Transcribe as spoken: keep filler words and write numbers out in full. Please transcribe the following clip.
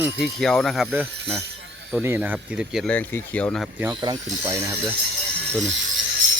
สีเขียวนะครับเด้อนะตัวนี้นะครับสี่สิบเจ็ดแรงสีเขียวนะครับที่เขากำลังขึ้นไปนะครับเด้อ ตัวนี้